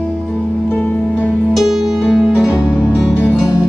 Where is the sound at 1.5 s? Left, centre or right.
Centre.